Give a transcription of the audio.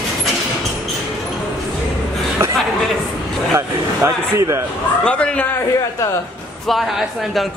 I missed. I can see that. Robert and I are here at the Fly High Slam Dunk.